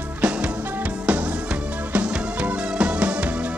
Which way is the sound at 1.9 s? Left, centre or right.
Right.